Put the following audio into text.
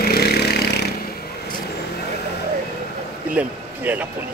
Il aime bien la police.